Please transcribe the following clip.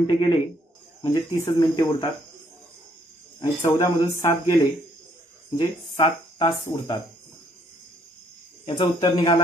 मिनिटे गेले म्हणजे 30च मिनिटे उरतात आणि 14 मधून 7 गेले म्हणजे 7 तास उरतात. याचं उत्तर निघाला.